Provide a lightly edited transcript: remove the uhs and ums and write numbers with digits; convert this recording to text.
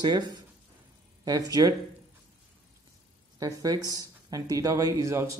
F, Fz, Fx and theta y is also.